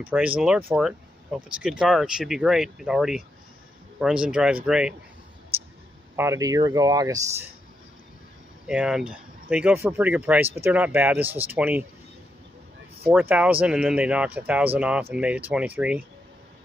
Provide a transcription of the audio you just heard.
Praising the Lord for it. Hope it's a good car. It should be great. It already runs and drives great. Bought it a year ago, August. And they go for a pretty good price, but they're not bad. This was $24,000, and then they knocked 1,000 off and made it 23.